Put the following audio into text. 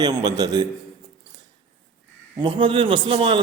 வந்தது. முகமது பின் மஸ்லமா.